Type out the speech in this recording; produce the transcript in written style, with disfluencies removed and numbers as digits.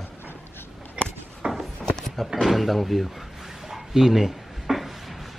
Napakagandang view. Ine.